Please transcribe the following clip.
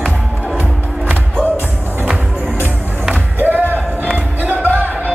Yeah, in the back.